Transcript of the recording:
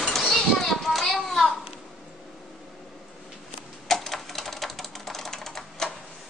Siihen ja pomemno.